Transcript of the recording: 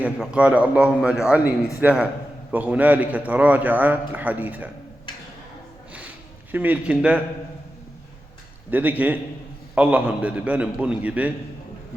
فقال اللهم اجعلني مثلها فهنالك تراجع الحديث. Şimdi ilkinde dedi ki Allah'ım dedi benim bunun gibi.